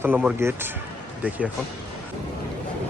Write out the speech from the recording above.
নম্বর gate দেখি এখন।